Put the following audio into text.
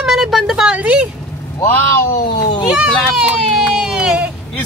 मैंने बंद पाल दी। Wow, clap for you.